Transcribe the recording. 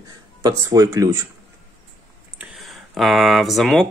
под свой ключ. А в замок.